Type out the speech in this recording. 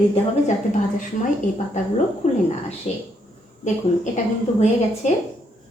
দিতে হবে যাতে ভাজার সময় এই পাতাগুলো খুলে না আসে। দেখুন, এটা কিন্তু হয়ে গেছে।